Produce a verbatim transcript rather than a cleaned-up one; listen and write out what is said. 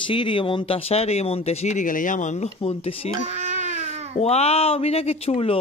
Siri o Montessori, Montessori que le llaman, ¿no? Montessori. ¡Wow! Mira qué chulo.